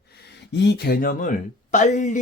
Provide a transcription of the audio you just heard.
이 개념을 빨리.